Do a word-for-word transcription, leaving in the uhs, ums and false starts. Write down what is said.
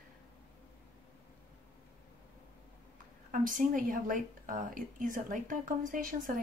I'm seeing that you have late, uh, is it late night conversations that I